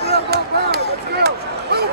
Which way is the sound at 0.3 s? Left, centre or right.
Right.